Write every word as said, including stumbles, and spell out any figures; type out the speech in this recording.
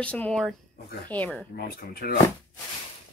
Some more Okay. hammer. Your mom's coming. Turn it off.